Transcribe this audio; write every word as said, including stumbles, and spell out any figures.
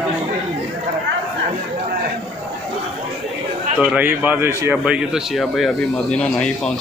तो रही बात है शियाब भाई की, तो शियाब भाई अभी मदीना नहीं पहुंचे।